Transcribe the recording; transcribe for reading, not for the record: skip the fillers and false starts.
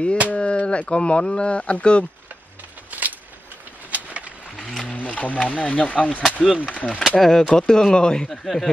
Lại có món ăn cơm. Có món nhộng ong sạc tương. Có tương rồi.